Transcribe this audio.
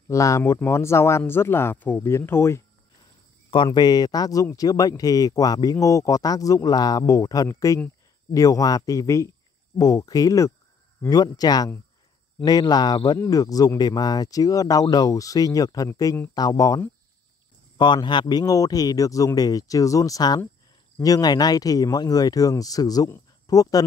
Là một món rau ăn rất là phổ biến thôi. Còn về tác dụng chữa bệnh thì quả bí ngô có tác dụng là bổ thần kinh, điều hòa tỳ vị, bổ khí lực, nhuận tràng, nên là vẫn được dùng để mà chữa đau đầu, suy nhược thần kinh, táo bón. Còn hạt bí ngô thì được dùng để trừ giun sán. Nhưng ngày nay thì mọi người thường sử dụng thuốc tân.